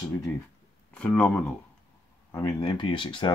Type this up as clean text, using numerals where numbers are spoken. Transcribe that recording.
Absolutely phenomenal. I mean, the MPU6000